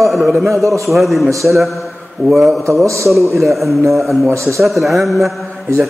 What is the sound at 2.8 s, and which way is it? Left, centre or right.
Speech, right.